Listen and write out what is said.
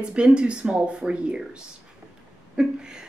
It's been too small for years.